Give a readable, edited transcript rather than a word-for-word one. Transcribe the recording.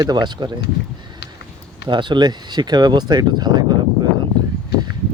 তো বাস করে। তো আসলে শিক্ষা ব্যবস্থা একটু ঝালাই করা প্রয়োজন।